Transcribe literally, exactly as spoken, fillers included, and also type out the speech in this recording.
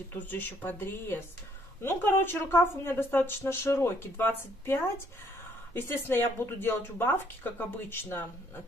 Тут же еще подрез. Ну, короче, рукав у меня достаточно широкий, двадцать пять. Естественно, я буду делать убавки, как обычно.